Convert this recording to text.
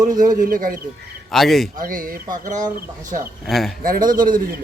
দড়ি ধরে ঝুলে গাড়িতে। আগেই। আগে এই পাকড়ার ভাষা। হ্যাঁ। গাড়িটাতে দড়ি ধরে ঝুলে।